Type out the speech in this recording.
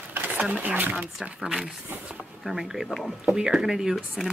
Some Amazon stuff for my grade level. We are gonna do cinnamon.